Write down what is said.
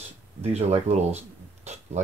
These are like little, like